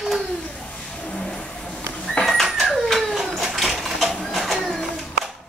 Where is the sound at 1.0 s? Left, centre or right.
Centre.